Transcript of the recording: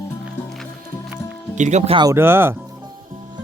กินกับข้าวเด้อ